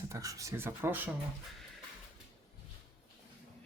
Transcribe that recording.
Так що всіх запрошуємо.